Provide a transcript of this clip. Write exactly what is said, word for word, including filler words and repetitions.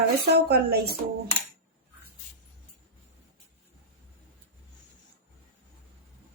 હવે સર્વ કરી લઈશું.